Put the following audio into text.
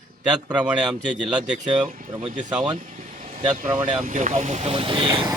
त्याचप्रमाणे आमचे जिल्हाध्यक्ष प्रमोदजी सावंत, त्याचप्रमाणे आमचे उपमुख्यमंत्री.